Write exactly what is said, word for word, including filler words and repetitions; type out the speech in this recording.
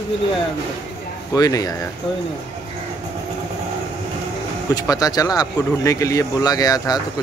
भी नहीं आया अभी तक। कोई नहीं आया? कोई नहीं। कुछ पता चला आपको? ढूंढने के लिए बोला गया था तो कुछ?